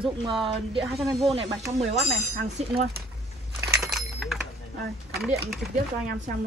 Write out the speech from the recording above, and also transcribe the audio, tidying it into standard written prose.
Dụng điện 220V này, 710W này, hàng xịn luôn. Đây, cắm điện trực tiếp cho anh em xem.